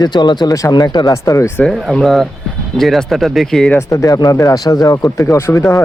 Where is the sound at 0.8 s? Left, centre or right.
Left.